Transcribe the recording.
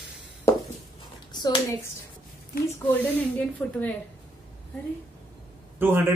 So next, these golden Indian footwear. अरे. 200.